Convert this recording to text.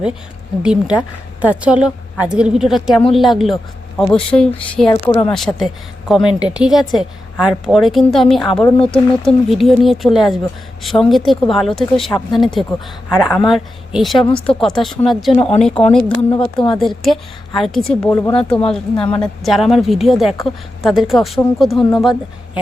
ডিমটা। তা চলো, আজকের ভিডিওটা কেমন লাগলো অবশ্যই শেয়ার করো আমার সাথে কমেন্টে, ঠিক আছে? আর পরে কিন্তু আমি আবারও নতুন নতুন ভিডিও নিয়ে চলে আসবো। সঙ্গে থেকো, ভালো থেকো, সাবধানে থেকো। আর আমার এই সমস্ত কথা শোনার জন্য অনেক অনেক ধন্যবাদ তোমাদেরকে। আর কিছু বলবো না তোমার, মানে যারা আমার ভিডিও দেখো তাদেরকে অসংখ্য ধন্যবাদ।